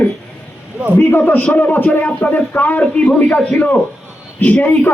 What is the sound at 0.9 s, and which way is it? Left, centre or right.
A man's voice, left.